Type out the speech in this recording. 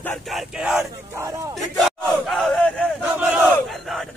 ಸರ್ಕಾರಕ್ಕೆ ಧಿಕ್ಕಾರ. ಕಾವೇರಿ. ಕರ್ನಾಟಕ.